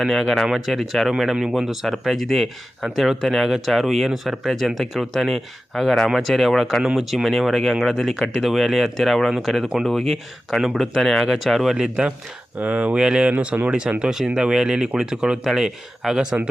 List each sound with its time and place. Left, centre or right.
0.0 s speech: centre
12.5 s speech: right
13.3 s speech: right
14.0 s speech: centre